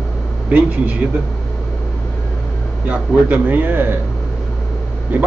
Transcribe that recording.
Bem tingida. E a cor também é bem